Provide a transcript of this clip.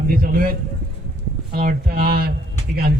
चालू आहेत. मला वाटतं हा एक.